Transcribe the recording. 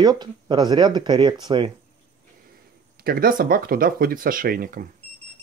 Разряды коррекции, когда собака туда входит с ошейником.